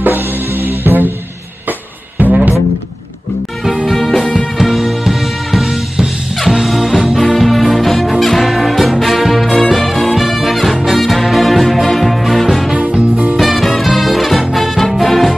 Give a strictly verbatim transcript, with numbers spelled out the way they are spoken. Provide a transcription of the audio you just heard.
(no speech)